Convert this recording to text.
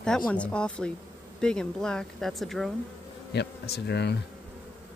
That one's awfully big and black. That's a drone? Yep, that's a drone.